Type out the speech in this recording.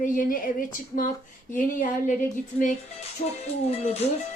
Yeni eve çıkmak, yeni yerlere gitmek çok uğurludur.